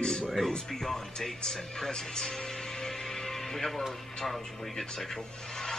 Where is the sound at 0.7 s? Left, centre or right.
Centre.